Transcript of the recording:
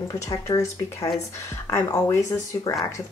Protectors because I'm always a super active.